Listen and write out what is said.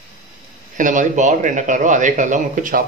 இந்த மாதிரி பார்டர் என்ன கலரோ அதே கலரில் உங்களுக்கு சாப்.